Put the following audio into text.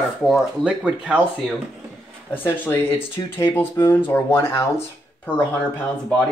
For liquid calcium, essentially it's 2 tablespoons or 1 ounce per 100 pounds of body.